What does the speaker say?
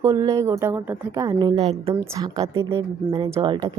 করলে গোটা গোটা থাকে, আর নইলে একদম ছাঁকা তেলে মানে জলটাকে।